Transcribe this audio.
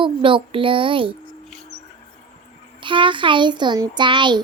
กดกเลย ถ้าใครสนใจ